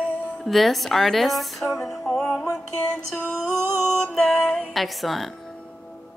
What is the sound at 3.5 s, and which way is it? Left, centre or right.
Music, right.